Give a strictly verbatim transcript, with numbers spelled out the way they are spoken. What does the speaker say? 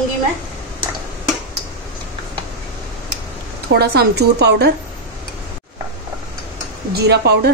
मैं थोड़ा सा अमचूर पाउडर, जीरा पाउडर।